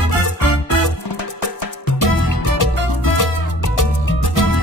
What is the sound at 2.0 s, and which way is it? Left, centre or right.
Music, left.